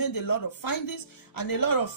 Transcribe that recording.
Made a lot of findings and a lot of